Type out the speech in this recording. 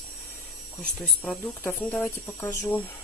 Кое-что из продуктов. Ну, давайте покажу.